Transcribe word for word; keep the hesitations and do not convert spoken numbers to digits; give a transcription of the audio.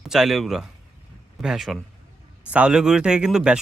চাইলের গুঁড়া, বেসন। চাউলের গুঁড়ি থেকে কিন্তু বেসন।